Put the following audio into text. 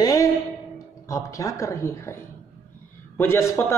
आप क्या कर रही है? मुझे अस्पताल।